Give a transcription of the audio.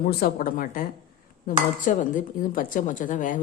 முழுசாக போட மாட்டேன். இந்த மொச்சை வந்து இதுவும் பச்சை மொச்சை தான் வேக.